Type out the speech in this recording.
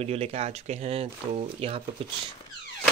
Video लेकर आ चुके हैं। तो यहाँ पे कुछ।